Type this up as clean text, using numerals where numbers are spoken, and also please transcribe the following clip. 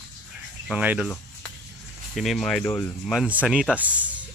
Mga idol, oh. Kini mga idol, mansanitas.